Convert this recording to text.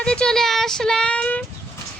চলে আসলাম।